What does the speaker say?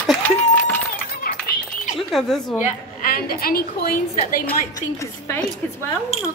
Look at this one. Yeah, and any coins that they might think is fake as well.